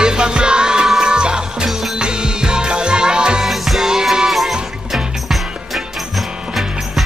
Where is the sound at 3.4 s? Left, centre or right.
Centre.